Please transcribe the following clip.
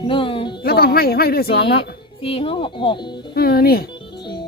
หนึ่ง แล้วก็ห้อยห้อยด้วยสองเนาะ สี่ห้าหก เออนี่